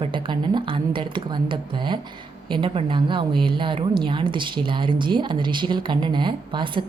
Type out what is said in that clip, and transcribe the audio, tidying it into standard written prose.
கண்ணன் அந்த இடத்துக்கு வந்தப்ப என்ன பண்ணாங்க, அவங்க எல்லாரும் ஞான திருஷ்டியில் அறிஞ்சு அந்த ரிஷிகள் கண்ணனை பாச.